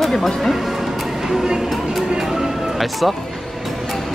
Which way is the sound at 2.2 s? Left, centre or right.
Centre.